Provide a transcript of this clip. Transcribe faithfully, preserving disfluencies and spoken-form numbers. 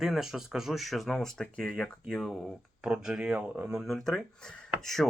Єдине, що скажу, що знову ж таки, як і про G R L нуль нуль три, що